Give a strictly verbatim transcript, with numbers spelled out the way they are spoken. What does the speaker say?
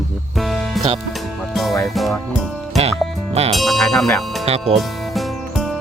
ครับ มาพอไว้พอแห้ง อ่ะมา มาถ่ายทำแล้ว ครับผม